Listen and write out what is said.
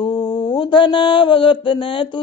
तू धना भगत ने तू।